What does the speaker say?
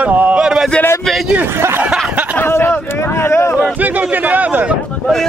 Mano, mas ele é feio. Vê como que ele anda.